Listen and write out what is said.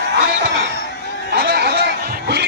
ಆಯ್ತಮ್ಮ, ಅದ ಅದ. ಹುಲಿ.